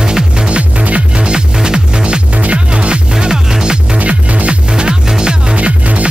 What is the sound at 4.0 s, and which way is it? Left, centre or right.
Music, right.